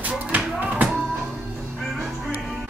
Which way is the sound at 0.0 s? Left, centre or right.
Right.